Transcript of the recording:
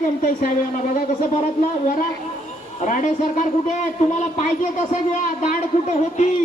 जमतंय साहेब यांना. बघा कसं परतला वरा. राणे सरकार कुठे आहे? तुम्हाला पाहिजे तसं घ्या. दाढ कुठे होती?